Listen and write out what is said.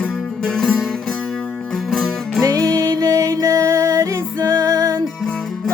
Meyil eyler isen.